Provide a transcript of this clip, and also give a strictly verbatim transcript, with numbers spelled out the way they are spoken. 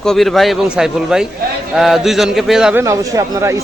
কবির ভাই এবং সাইফুল ভাই, আহ, দুইজনকে পেয়ে যাবেন অবশ্যই আপনারা।